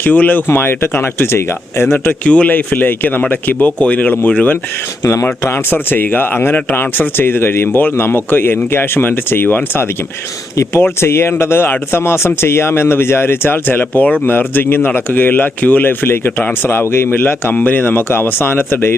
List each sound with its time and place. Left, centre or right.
0.0 s speech: left
1.9 s speech: left
17.2 s speech: left